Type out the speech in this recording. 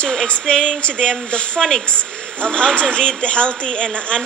To explaining to them the phonics of how to read the healthy and